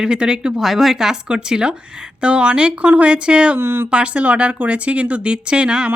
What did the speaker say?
ভিতরে একটু ভয় ভয় কাজ করছিল। তো অনেকক্ষণ হয়েছে পার্সেল অর্ডার করেছি, কিন্তু দিচ্ছেই না।